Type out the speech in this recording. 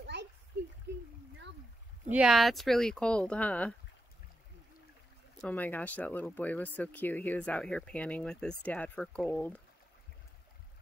Yeah, it's really cold, huh? Oh my gosh, that little boy was so cute. He was out here panning with his dad for gold.